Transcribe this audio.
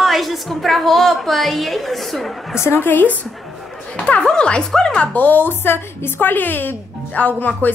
Lojas, comprar roupa e é isso. Você não quer isso? Tá, vamos lá. Escolhe uma bolsa, escolhe alguma coisa.